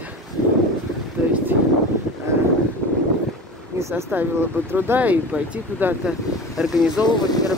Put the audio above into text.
То есть не составило бы труда и пойти куда-то, организовывать.